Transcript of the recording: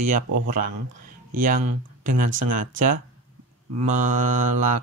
Setiap orang yang dengan sengaja melakukan.